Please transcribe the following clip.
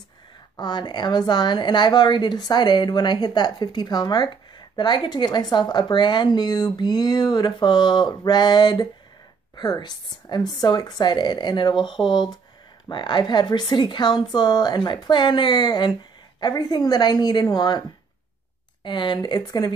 On Amazon, and I've already decided when I hit that 50 pound mark that I get to get myself a brand new beautiful red purse. I'm so excited, and it will hold my iPad for City Council and my planner and everything that I need and want. And it's going to be